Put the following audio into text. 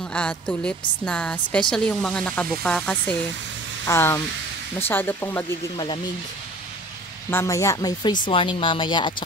Tulips na especially yung mga nakabuka kasi masyado pong magiging malamig. Mamaya, may freeze warning mamaya at